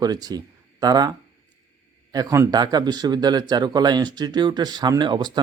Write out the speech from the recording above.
করেছি। তারা এখন ঢাকা বিশ্ববিদ্যালয়ের চারুকলা ইনস্টিটিউটের সামনে অবস্থান।